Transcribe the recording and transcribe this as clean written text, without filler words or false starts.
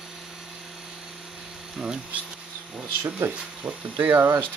No, it's what it should be. It's what the DROs